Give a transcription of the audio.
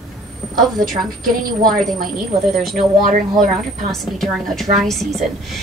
Of the trunk, get any water they might need, whether there's no watering hole around or possibly during a dry season.